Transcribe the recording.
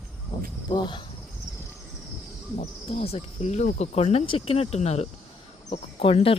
అబ్బా, మొత్తం అసలు ఫుల్ ఒక కొండను చెక్కినట్టున్నారు. ఒక కొండ.